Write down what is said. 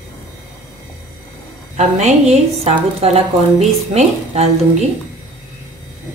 अब मैं ये साबुत वाला कॉर्न भी इसमें डाल दूंगी।